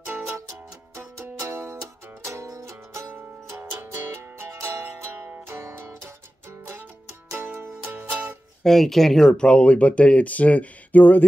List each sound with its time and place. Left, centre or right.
1.5 s music: right
2.7 s music: right
7.3 s music: right
8.6 s speech: centre
9.3 s speech: centre